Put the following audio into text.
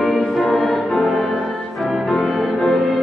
East and west.